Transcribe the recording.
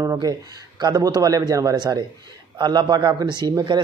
के कद बुत वाले जानवर है सारे। अल्लाह पाक आपके नसीब में करे।